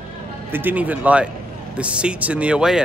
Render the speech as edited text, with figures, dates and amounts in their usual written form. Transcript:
They didn't even, like, the seats in the away